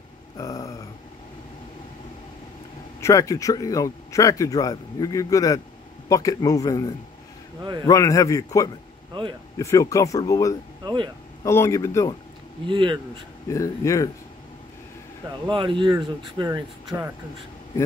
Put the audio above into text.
Tractor driving. You're good at bucket moving and running heavy equipment. Oh, yeah. You feel comfortable with it? Oh, yeah. How long you been doing it? Years. Yeah, years. Got a lot of years of experience with tractors.